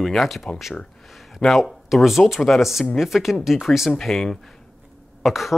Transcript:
Doing acupuncture. Now, the results were that a significant decrease in pain occurred.